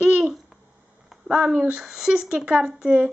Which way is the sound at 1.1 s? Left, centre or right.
Centre.